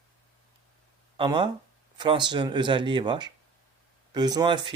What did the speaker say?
Ama Fransızcanın özelliği var. Besoin.